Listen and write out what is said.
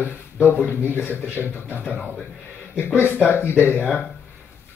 Dopo il 1789. E questa idea